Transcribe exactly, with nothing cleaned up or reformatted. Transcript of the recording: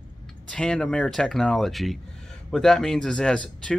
Tandem air technology. What that means is it has two